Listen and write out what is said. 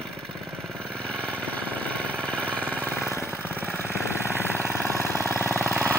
(no speech)